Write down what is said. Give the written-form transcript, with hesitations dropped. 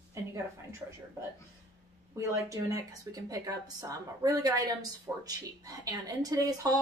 And you gotta find treasure, but we like doing it because we can pick up some really good items for cheap. And in today's haul,